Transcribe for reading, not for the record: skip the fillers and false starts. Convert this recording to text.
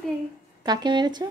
কাকে মেরেছো?